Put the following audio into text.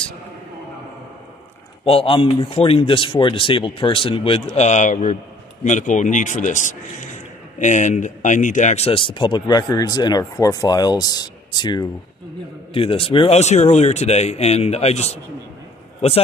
Well, I'm recording this for a disabled person with medical need for this. And I need to access the public records and our core files to do this. I was here earlier today, and I just... What's that?